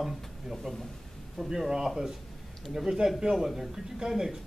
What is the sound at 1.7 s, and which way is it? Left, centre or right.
A man's voice, centre.